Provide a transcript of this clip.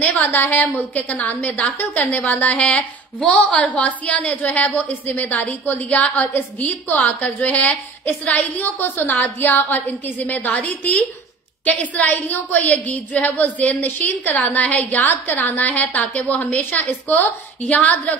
वाला है, मुल्क के कनान में दाखिल करने वाला है। वो और होसिया ने जो है वो इस जिम्मेदारी को लिया और इस गीत को आकर जो है इसराइलियों को सुना दिया। और इनकी जिम्मेदारी थी कि इसराइलियों को ये गीत जो है वो ज़हन नशीन कराना है, याद कराना है, ताकि वो हमेशा इसको याद रख।